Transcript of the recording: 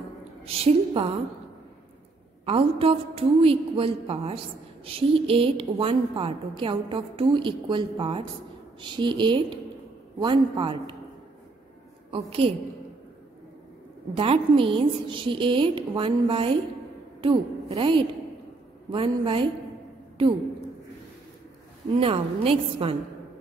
Shilpa, out of two equal parts, she ate one part. Okay, out of two equal parts, she ate one part. Okay, that means she ate 1 by 2, right? 1 by 2. Now, next one.